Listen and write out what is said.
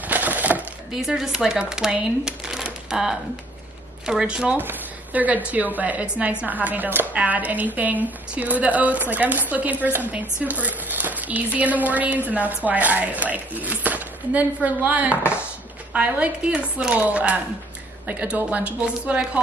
These are just like a plain original. They're good too, but it's nice not having to add anything to the oats. Like, I'm just looking for something super easy in the mornings, and that's why I like these. And then for lunch, I like these little like adult Lunchables is what I call